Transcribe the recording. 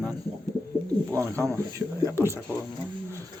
Bulanık ama şöyle yaparsak olur mu?